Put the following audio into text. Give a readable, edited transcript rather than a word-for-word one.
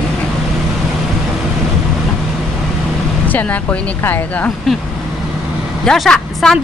चना कोई नहीं खाएगा। जाओ शांत।